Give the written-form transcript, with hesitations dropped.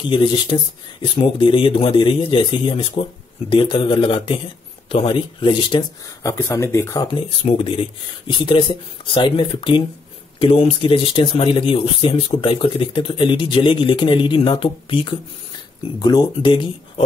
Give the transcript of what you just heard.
कि ये resistance smoke दे रही है, धुआं दे रही है। जैसे ही हम इसको देर तक अगर लगाते हैं तो हमारी रेजिस्टेंस आपके सामने देखा आपने स्मोक दे रही। इसी तरह से साइड में 15 किलो ओम्स की रेजिस्टेंस हमारी लगी है, उससे हम इसको ड्राइव करके देखते हैं तो एलईडी जलेगी, लेकिन एलईडी ना तो पीक ग्लो देगी।